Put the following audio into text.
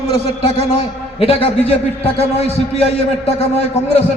কংগ্রেসের টাকা নয়, এ টাকা বিজেপির টাকা নয়, সিপিআইএম এর টাকা নয়, কংগ্রেসের।